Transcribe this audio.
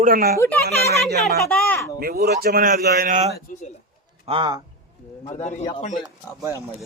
చూడన్నా, ఫోటో కాదంటున్నాడు కదా. మీ ఊరు వచ్చామని అది ఆయన. మరి దానికి చెప్పండి. అబ్బాయి అమ్మాయి.